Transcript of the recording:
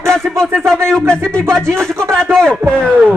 Se você só veio com esse bigodinho de cobrador.